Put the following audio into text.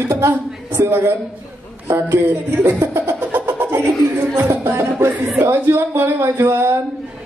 Di tengah, silakan. Oke. Jadi bingung mau gimana posisi. Majuan boleh majuan.